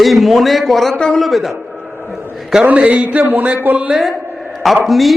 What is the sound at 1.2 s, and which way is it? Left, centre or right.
Speech, centre.